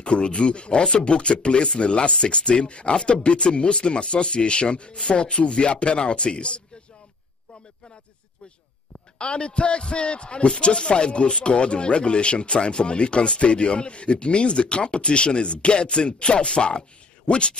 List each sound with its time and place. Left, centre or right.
0.0 s speech: left
9.2 s speech: left